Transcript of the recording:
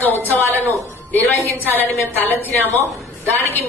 ఉత్సవాలను నిర్వహించాలని మేము తలంచినామో దానికి.